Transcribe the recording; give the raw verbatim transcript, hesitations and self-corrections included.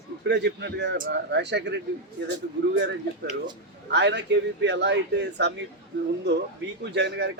ఇప్పుడే చెప్పినట్టుగా రా- రాజశేఖర రెడ్డి ఏదైతే గురువు గారు అని చెప్పారో, ఆయన కేవీపీ ఎలా అయితే సామ్యత ఉందో మీకు జగన్ గారికి.